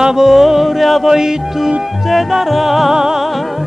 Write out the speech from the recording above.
Amore a voi tutte darà.